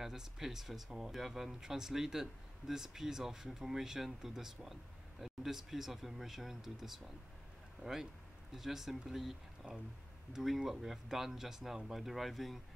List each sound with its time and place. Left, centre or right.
0.0 s speech: centre